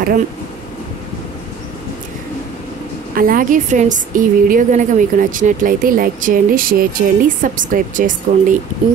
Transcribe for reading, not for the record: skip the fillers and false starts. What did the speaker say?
అలాగే ఫ్రెండ్స్, ఈ వీడియో కనుక మీకు నచ్చినట్లయితే లైక్ చేయండి, షేర్ చేయండి, సబ్స్క్రైబ్ చేసుకోండి.